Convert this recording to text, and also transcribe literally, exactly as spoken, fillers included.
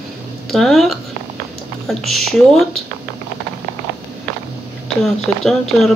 Так, отчет. Так, это, это.